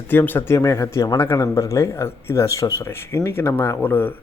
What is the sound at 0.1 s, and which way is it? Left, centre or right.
Speech, left.